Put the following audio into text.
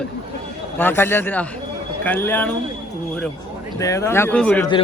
ആ കല്യാണത്തിന് കല്യാണവും പൂരം. ഞങ്ങൾക്ക് വീട് എടുത്തരും.